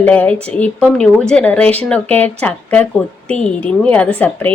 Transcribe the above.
ഇപ്പം ന്യൂ ജനറേഷനൊക്കെ ചക്ക കൊത്തി ഇരിഞ്ഞ് അത് സെപ്പറേറ്റ്.